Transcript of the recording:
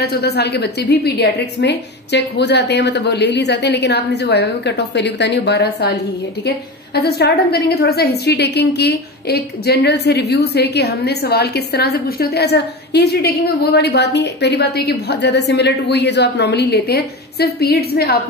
14 साल के बच्चे भी पीडियाट्रिक्स में चेक हो जाते हैं, मतलब वो ले लिए जाते हैं, लेकिन आपने जो वाइवा में cut off value बतानी है 12 साल ही है, ठीक है। अच्छा, स्टार्ट हम करेंगे थोड़ा सा हिस्ट्री टेकिंग की एक जनरल से रिव्यू से कि हमने सवाल किस तरह से पूछने होते हैं। अच्छा, ये हिस्ट्री टेकिंग में वो वाली बात नहीं है, पहली बात तो ये कि बहुत ज्यादा सिमिलर टू वही है जो आप नॉर्मली लेते हैं, सिर्फ पीड्स में आप।